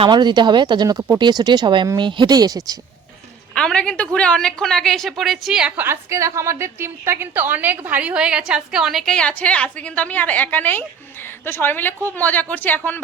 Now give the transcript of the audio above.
আমারও দিতে হবে, তার জন্য ওকে পটিয়ে ছুটিয়ে সবাই আমি হেঁটেই এসেছি। আমরা কিন্তু ঘুরে অনেকক্ষণ আগে এসে পড়েছি। এখন আজকে দেখো আমাদের টিমটা কিন্তু অনেক ভারী হয়ে গেছে, আজকে অনেকেই আছে, আজকে কিন্তু আমি আর একা নেই। তো সবাই মিলে খুব মজা করছি। এখন।